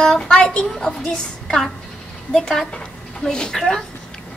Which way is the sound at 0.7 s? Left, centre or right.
Centre.